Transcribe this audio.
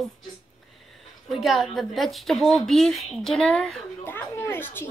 We got the vegetable beef dinner. That one is cheese.